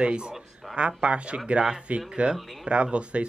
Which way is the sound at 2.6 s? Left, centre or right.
Right.